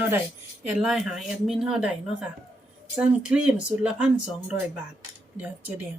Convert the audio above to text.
ฮาได้ แอดไลน์หาแอดมินเฮาได้เนาะค่ะ ซันครีมสุดละ1,200 บาท เดี๋ยวเจ๊แดง